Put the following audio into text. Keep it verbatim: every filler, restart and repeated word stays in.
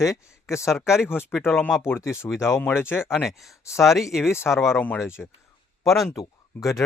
છે કે સરકારી હોસ્પિટલોમાં પૂરતી સુવિધાઓ મળે છે અને સારી એવી સારવારો મળે છે, પરંતુ ગઢડા.